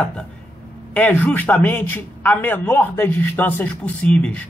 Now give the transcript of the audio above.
É justamente a menor das distâncias possíveis.